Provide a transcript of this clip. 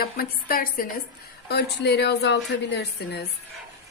Yapmak isterseniz ölçüleri azaltabilirsiniz.